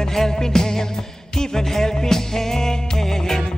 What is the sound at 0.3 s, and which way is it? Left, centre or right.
Music, centre.